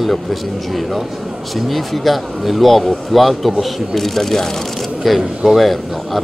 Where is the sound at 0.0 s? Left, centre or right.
Centre.